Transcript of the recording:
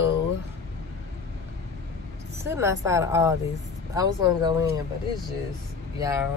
Sitting outside of Aldi's, I was gonna go in, but it's just, y'all.